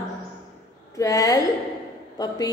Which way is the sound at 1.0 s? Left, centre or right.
Centre.